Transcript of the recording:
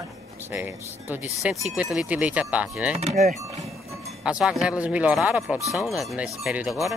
Certo. Em torno de 150 litros de leite à tarde, né? É. As vacas, elas melhoraram a produção, né, nesse período agora?